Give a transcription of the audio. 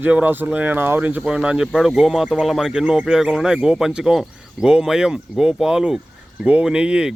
జీవరాశులు నేను ఆవరించిపోయినా అని చెప్పాడు. గోమాత వల్ల మనకి ఎన్నో ఉపయోగాలు ఉన్నాయి. గోపంచకం, గోమయం, గోపాలు, గోవు నెయ్యి,